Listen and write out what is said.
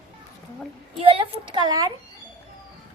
Yellow food colour.